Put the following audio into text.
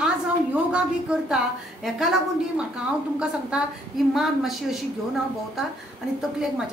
आज हांव योगा बी करता हेका लागून न्ही म्हाका, हांव तुमकां सांगता, ही मान मातशी अशी घेवन हांव भोंवता आनी तकलेक म्हाज्या.